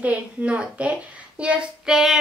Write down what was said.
De note este